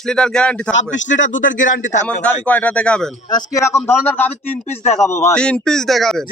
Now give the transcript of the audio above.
Litre guarantee থাকবে। 26 litre দুধের guarantee থাকবে। এমন গাভি কয়টা দেখাবেন? আজকে এরকম ধরনের গাভি 3 পিস দেখাবো ভাই। 3 পিস দেখাবেন।